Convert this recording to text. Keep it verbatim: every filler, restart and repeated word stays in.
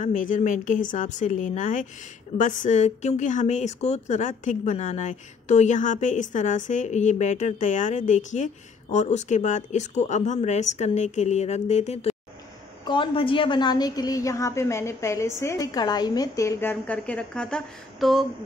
Measurement के हिसाब से लेना है बस, क्योंकि हमें इसको ज़रा थिक बनाना है। तो यहाँ पे इस तरह से ये बैटर तैयार है, देखिए। और उसके बाद इसको अब हम रेस्ट करने के लिए रख देते हैं। तो कॉर्न भजिया बनाने के लिए यहाँ पे मैंने पहले से कढ़ाई में तेल गर्म करके रखा था। तो।